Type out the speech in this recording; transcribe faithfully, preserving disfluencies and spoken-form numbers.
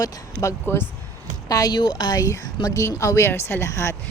Bagkus tayo ay maging aware sa lahat.